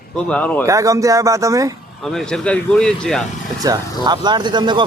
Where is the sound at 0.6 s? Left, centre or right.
Centre.